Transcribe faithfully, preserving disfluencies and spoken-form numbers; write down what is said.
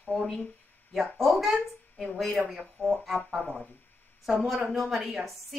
Holding your organs and weight of your whole upper body. So more normally you are.